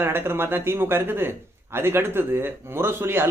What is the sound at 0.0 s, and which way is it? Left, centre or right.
A man's voice, right.